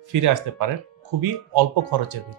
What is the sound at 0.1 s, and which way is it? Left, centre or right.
Speech, right.